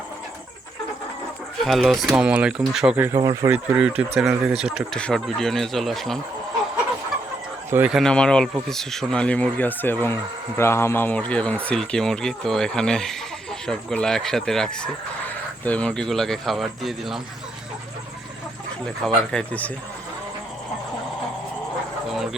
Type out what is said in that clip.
Hello, আসসালামু আলাইকুম। শখের খামার ফরিদপুর ইউটিউব চ্যানেল থেকে ছোট্ট একটা শর্ট ভিডিও নিয়ে চলে আসলাম। তো এখানে আমার অল্প কিছু সোনালি মুরগি আছে এবং ব্রাহ্মা মুরগি এবং সিল্কি মুরগি। তো এখানে সবগুলা একসাথে রাখছি। তো এই মুরগিগুলাকে খাবার দিয়ে দিলাম, আসলে খাবার খাইতেছি। তো মুরগি।